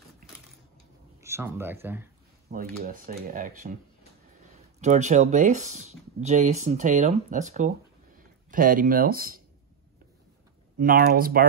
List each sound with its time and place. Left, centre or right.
1.2 s speech: centre
2.5 s speech: right
4.7 s speech: right
10.8 s speech: right